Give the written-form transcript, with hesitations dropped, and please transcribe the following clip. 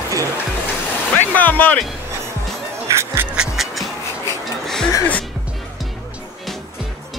Make my money.